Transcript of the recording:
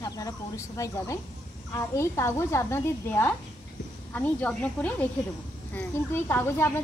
আপনারা পৌরসভায় যাবেন, আর এই কাগজ আপনাদের দেয়া আমি যত্ন করে রেখে দেবো। কিন্তু এই কাগজে আপনাদের।